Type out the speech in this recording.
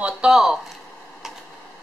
To.